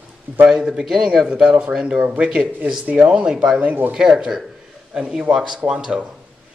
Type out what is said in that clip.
By the beginning of the Battle for Endor, Wicket is the only bilingual character, an Ewok Squanto.